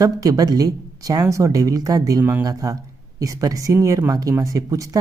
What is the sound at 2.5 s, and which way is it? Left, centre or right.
Speech, right.